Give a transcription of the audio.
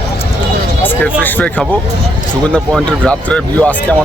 আজকে fish fry খাবো। সুগন্ধা পয়েন্টের রাত্রের ভিউ আজকে আমার।